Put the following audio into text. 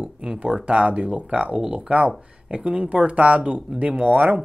Importado e local ou local é que no importado demora um